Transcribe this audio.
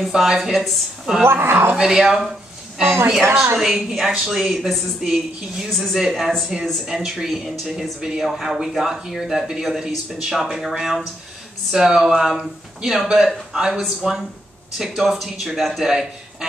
5 hits on the video. And he uses it as his entry into his video, How We Got Here, that video that he's been shopping around. So, you know, but I was one ticked off teacher that day.